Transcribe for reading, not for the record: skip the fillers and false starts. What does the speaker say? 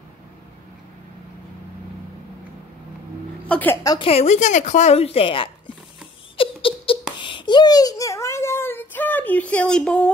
Okay, we're going to close that. You're eating it right out of the tub, you silly boy.